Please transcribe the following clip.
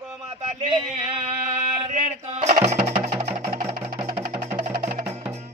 మా తల్లి.